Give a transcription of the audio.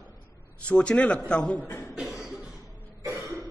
सोचने लगता हूं।